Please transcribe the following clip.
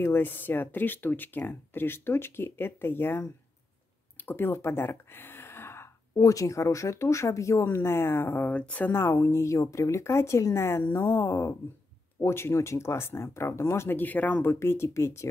Три штучки. Три штучки это я купила в подарок. Очень хорошая тушь, объемная, цена у нее привлекательная, но очень-очень классная, правда. Можно дифирамбы петь и петь.